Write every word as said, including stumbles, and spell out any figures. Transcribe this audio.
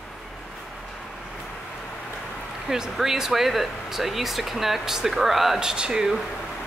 Here's the breezeway that uh, used to connect the garage to